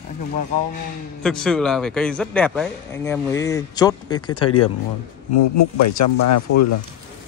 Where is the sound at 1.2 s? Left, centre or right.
Centre.